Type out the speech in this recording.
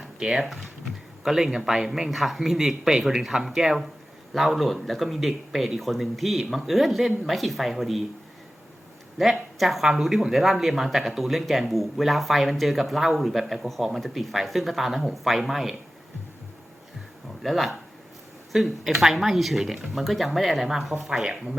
แก๊ส ก็เล่นกันไปแม่งทำมีเด็กเปรตคนหนึ่งทำแก้วเหล้าหล่น แล้วก็มีเด็กเปรตอีกคนหนึ่งที่บังเอิญเล่นไม้ขีดไฟพอดี และจากความรู้ที่ผมได้ร่ำเรียนมาจากการ์ตูนเรื่องแกนบู เวลาไฟมันเจอกับเหล้าหรือแบบแอลกอฮอล์มันจะติดไฟ ซึ่งก็ตามนั้นผมไฟไหม้ แล้วล่ะ ซึ่งไอ้ไฟไหม้เฉยๆเนี่ยมันก็ยังไม่ได้อะไรมากเพราะไฟอ่ะมัน